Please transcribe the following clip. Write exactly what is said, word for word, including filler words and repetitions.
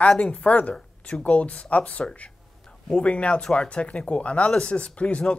Adding further to gold's upsurge. Moving now to our technical analysis, please note